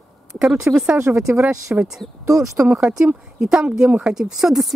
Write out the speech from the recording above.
Короче, высаживать и выращивать то, что мы хотим, и там, где мы хотим. Все, до свидания.